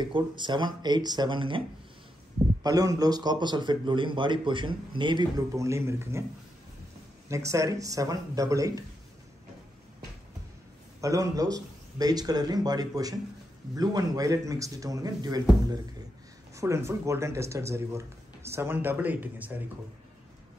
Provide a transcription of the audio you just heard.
Code 787ங்க. பல்லு and blouse copper sulphate ப்ளூலையும் body portion navy blue டோன்லேயும் இருக்குங்க. Next saree 788. பல்லு and blouse beige கலர்லேயும் body portion blue and violet mixed டோனுங்க, dual டோனில் இருக்குது. Full and full golden tested zari work. 788ங்க saree code.